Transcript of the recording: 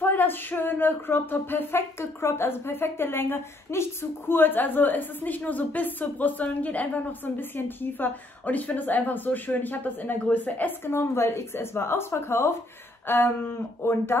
Voll das schöne Crop Top, perfekt gecroppt, also perfekte Länge, nicht zu kurz, also es ist nicht nur so bis zur Brust, sondern geht einfach noch so ein bisschen tiefer und ich finde es einfach so schön. Ich habe das in der Größe S genommen, weil XS war ausverkauft. Und das